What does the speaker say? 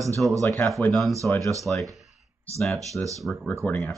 Until it was like halfway done, so I just like snatched this recording after.